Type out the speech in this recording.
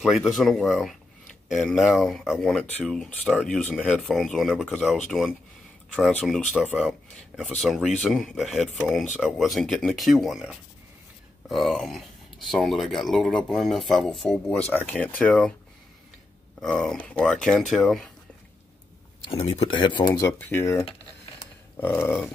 Played this in a while, and now I wanted to start using the headphones on there because I was trying some new stuff out, and for some reason the headphones, I wasn't getting the cue on there. Song that I got loaded up on there, 504 Boys, I Can't Tell, or I Can Tell. And let me put the headphones up here.